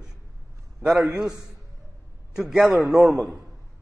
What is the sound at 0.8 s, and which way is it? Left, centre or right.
A man's voice, centre.